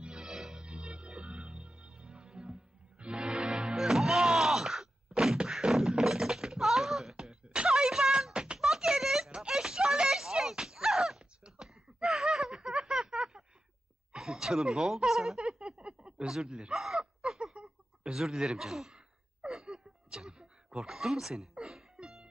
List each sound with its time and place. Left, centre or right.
0.0 s music: centre
5.5 s a sound: centre
9.3 s wail: centre
9.6 s a sound: centre
16.3 s snicker: centre
18.9 s gasp: centre
21.9 s music: centre